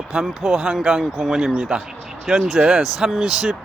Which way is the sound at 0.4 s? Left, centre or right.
Centre.